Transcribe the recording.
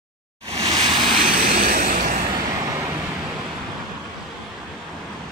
(no speech)